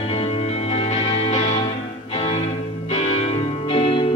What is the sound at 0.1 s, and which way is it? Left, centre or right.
Music, left.